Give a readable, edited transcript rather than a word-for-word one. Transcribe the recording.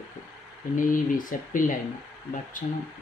പിന്നെ ഈ വിശപ്പില്ലായ്മ, ഭക്ഷണം.